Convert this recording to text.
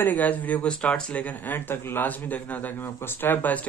पहले guys video को start से लेकर एंड तक लाजमी देखना ताकि मैं आपको step by step.